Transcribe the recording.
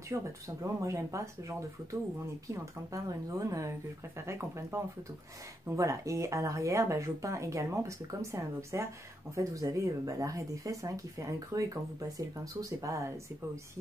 Bah, tout simplement, moi j'aime pas ce genre de photo où on est pile en train de peindre une zone que je préférerais qu'on prenne pas en photo. Donc voilà, et à l'arrière, bah, je peins également parce que comme c'est un boxer, en fait vous avez l'arrêt des fesses, hein, qui fait un creux et quand vous passez le pinceau, c'est pas aussi.